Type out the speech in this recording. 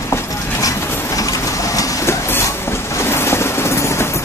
(no speech)